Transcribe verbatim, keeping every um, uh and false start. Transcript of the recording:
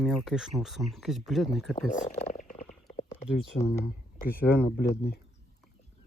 Мелкий шнур сам. Якийсь бледний капець. Подивіться на нього. Якийсь реально бледний.